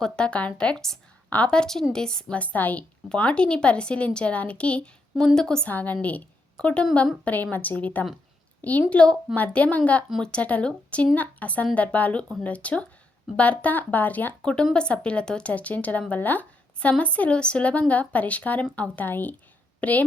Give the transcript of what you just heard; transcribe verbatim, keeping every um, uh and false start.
కొత్త contracts, opportunities వస్తాయి. వాటిని పరిశీలించడానికి ముందుకు సాగండి. కుటుంబం, ప్రేమ జీవితం. ఇంట్లో మధ్యమంగా ముచ్చటలు, చిన్న అసందర్భాలు ఉండొచ్చు. భర్త, భార్య, కుటుంబ సభ్యులతో చర్చించడం వల్ల సమస్యలు సులభంగా పరిష్కారం అవుతాయి. ప్రేమ.